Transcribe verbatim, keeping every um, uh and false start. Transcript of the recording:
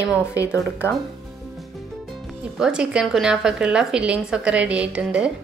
Of ചെയ്ത് കൊടുക്കാം. ഇപ്പോൾ ചിക്കൻ കുനാഫക്കുള്ള ഫില്ലിങ്സ് ഒക്കെ റെഡി ആയിട്ടുണ്ട്.